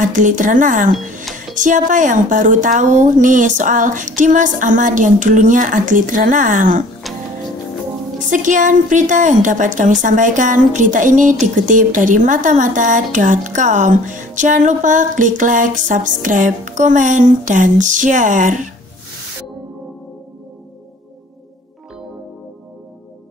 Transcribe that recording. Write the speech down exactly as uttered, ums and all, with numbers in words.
Atlet renang. Siapa yang baru tahu nih soal Dimas Ahmad yang dulunya atlet renang? Sekian berita yang dapat kami sampaikan. Berita ini dikutip dari matamata dot com. Jangan lupa klik like, subscribe, komen, dan share.